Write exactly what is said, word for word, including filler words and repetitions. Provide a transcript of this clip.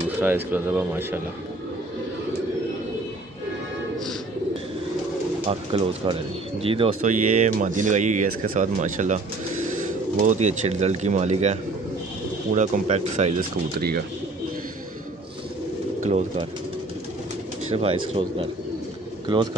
दूसरा ice close up है माशाल्लाह। आँख क्लोज कर दें जी दोस्तों, ये मादी लगाई हुई है इसके साथ माशाल्लाह, बहुत ही अच्छे रिजल्ट की मालिक है। पूरा कॉम्पैक्ट साइज है इस कबूतरी का। क्लोज कर, सिर्फ आइस क्लोज कर, क्लोज कर।